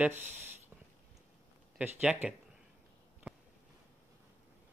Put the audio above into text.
That's jacket.